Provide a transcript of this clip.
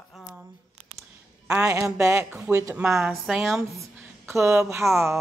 I am back with my Sam's Club haul.